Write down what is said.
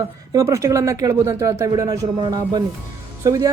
ನಿಮ್ಮ ಪ್ರಶ್ನೆಗಳನ್ನು ಕೇಳ್ಬೋದು ಅಂತ ಹೇಳ್ತಾ ವಿಡಿಯೋನ ಶುರು ಮಾಡೋಣ ಬನ್ನಿ. ಸೊ.